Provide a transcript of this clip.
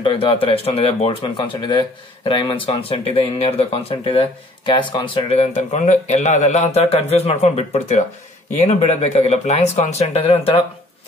ಇದು ಆ ಥರ ಎಷ್ಟೊಂದಿದೆ. ಬೋಲ್ಟ್ಸ್ಮನ್ ಕಾನ್ಸ್ಟೆಂಟ್ ಇದೆ, ರೈಮನ್ಸ್ ಕಾನ್ಸ್ಟೆಂಟ್ ಇದೆ, ಇನ್ಯಾರ್ದೋ ಕಾನ್ಸ್ಟೆಂಟ್ ಇದೆ, ಗ್ಯಾಸ್ ಕಾನ್ಸ್ಟೆಂಟ್ ಇದೆ ಅಂತ ಅನ್ಕೊಂಡು ಎಲ್ಲ ಅದೆಲ್ಲ ಒಂಥರ ಕನ್ಫ್ಯೂಸ್ ಮಾಡ್ಕೊಂಡು ಬಿಟ್ಬಿಡ್ತೀರಾ. ಏನು ಬಿಡೋದ್ ಬೇಕಾಗಿಲ್ಲ. ಪ್ಲಾಂಕ್ಸ್ ಕಾನ್ಸ್ಟೆಂಟ್ ಅಂದ್ರೆ ಒಂಥರ.